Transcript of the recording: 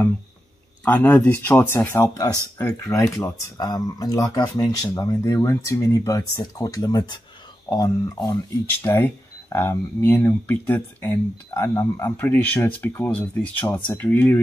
I know these charts have helped us a great lot. And like I've mentioned, I mean, there weren't too many boats that caught limit on each day. Me and Oompie did, and I'm pretty sure it's because of these charts that really,